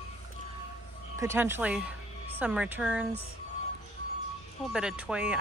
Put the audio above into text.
Potentially some returns. A little bit of toy